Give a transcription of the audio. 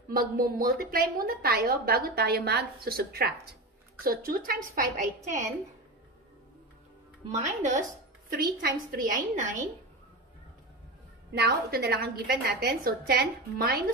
Magmo-multiply muna tayo bago tayo mag-subtract. So, 2 times 5 ay 10 minus 3 times 3 ay 9. Now, ito na lang ang given natin. So, 10 minus